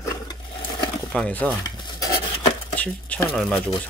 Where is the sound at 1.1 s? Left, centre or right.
Centre.